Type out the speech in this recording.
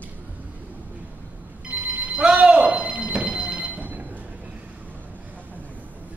Hello.